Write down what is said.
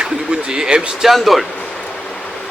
누군지 MC 짠돌.